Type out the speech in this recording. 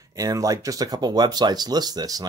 And like just a couple websites list this. And